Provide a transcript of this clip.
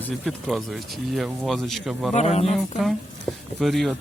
Підказують, є вазочка Баранівка, період.